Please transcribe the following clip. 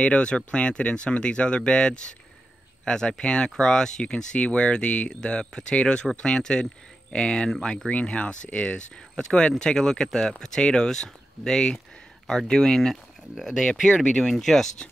Potatoes are planted in some of these other beds. As I pan across, you can see where the potatoes were planted and my greenhouse is. Let's go ahead and take a look at the potatoes. They appear to be doing just